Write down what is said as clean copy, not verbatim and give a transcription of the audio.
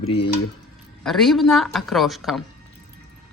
Рибна окрошка.